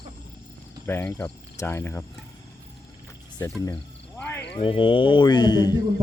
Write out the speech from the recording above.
แบงค์กับจายนะครับ เซตที่หนึ่งโอ้โหย เป็นที่คุณ